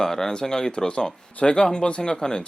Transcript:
라는 생각이 들어서 제가 한번 생각하는